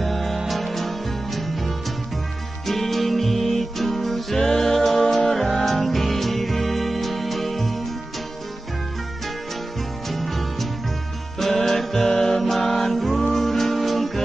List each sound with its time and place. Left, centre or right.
0.0 s music: centre
10.0 s music: centre
11.5 s music: centre